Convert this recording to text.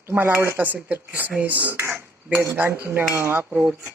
तुम्हाला आवडत असेल तर किसमिस, आणखीन अक्रोड.